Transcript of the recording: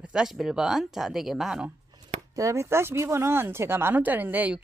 141번. 자, 4개 만원. 자, 142번은 제가 만원짜리인데.